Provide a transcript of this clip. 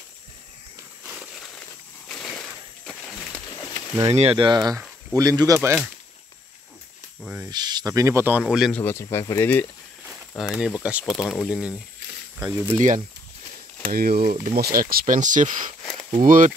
Nah, ini ada ulin juga Pak ya. Wih, tapi ini potongan ulin Sobat Survivor. Jadi nah, ini bekas potongan ulin ini. Kayu belian. Kayu the most expensive wood.